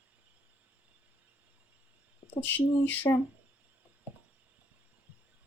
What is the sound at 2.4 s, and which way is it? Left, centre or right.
Speech, left.